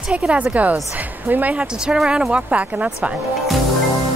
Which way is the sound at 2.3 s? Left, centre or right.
Right.